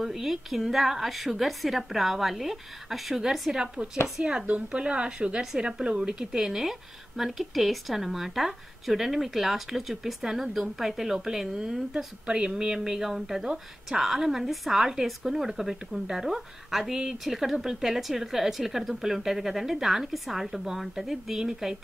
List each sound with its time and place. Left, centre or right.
0.0 s a woman's voice: centre
3.5 s a woman's voice: centre